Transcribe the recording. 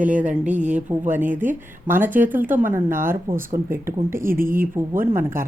తెలియదండి ఏ పువ్వు అనేది. మన చేతులతో మనం నారు పోసుకొని పెట్టుకుంటే ఇది ఈ పువ్వు అని మనకు.